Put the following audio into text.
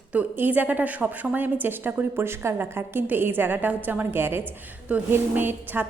তো এই জায়গাটা সব সময় আমি চেষ্টা করি পরিষ্কার রাখার, কিন্তু এই জায়গাটা হচ্ছে আমার গ্যারেজ। তো হেলমেট, ছাতা।